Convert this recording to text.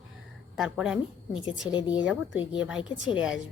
তারপরে আমি নিচে ছেড়ে দিয়ে যাব, তুই গিয়ে ভাইকে ছেড়ে আসবি।